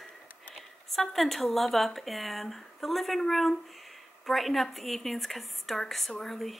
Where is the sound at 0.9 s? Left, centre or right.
Centre.